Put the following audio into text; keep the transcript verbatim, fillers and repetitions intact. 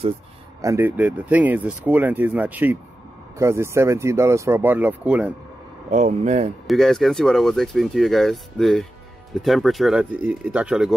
And the, the, the thing is, this coolant is not cheap, because it's seventeen dollars for a bottle of coolant. Oh man. You guys can see what I was explaining to you guys, the, the temperature that it, it actually goes.